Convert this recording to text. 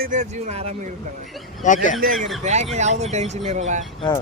ಜೀವನ ಆರಾಮಾಗಿರ್ತವೆ. ಯಾಕೆ? ನೆಮ್ಮದಿಯಾಗಿರುತ್ತೆ. ಯಾಕೆ? ಯಾವ್ದು ಟೆನ್ಷನ್ ಇರಲ್ಲ.